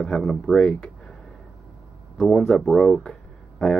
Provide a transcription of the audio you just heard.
Having a break. The ones that broke, I